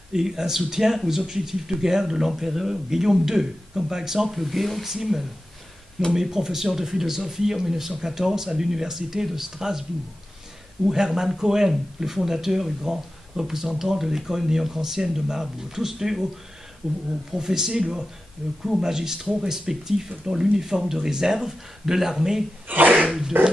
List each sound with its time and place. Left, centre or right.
0.1 s speech: centre
4.8 s speech: centre
10.9 s speech: centre
17.4 s speech: centre
22.7 s speech: right
23.3 s dog: right